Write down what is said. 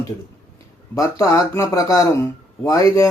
భర్త ఆజ్ఞ ప్రకారం వాయుదేవ.